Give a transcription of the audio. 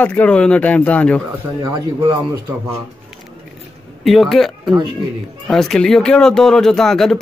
ڪهڙو هيو ان ٽائيم توهان جو؟ اسان جو حاجي غلام مصطفيٰ. اهو خاصخيلي. اهو ڪهڙو دور هو جو توهان گڏ.